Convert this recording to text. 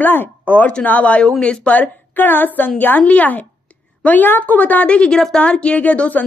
है और चुनाव आयोग ने इस पर कड़ा संज्ञान लिया है। वहीं आपको बता दें कि गिरफ्तार किए गए दो।